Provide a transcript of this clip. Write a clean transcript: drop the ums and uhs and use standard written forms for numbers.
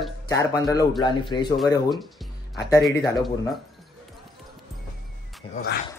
4:15ला उठलो आणि फ्रेश वगैरे होऊन आता रेडी झालो पूर्ण. हे बघा.